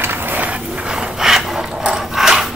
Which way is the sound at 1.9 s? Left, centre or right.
Centre.